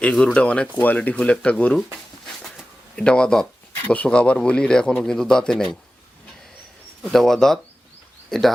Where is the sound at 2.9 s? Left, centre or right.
Centre.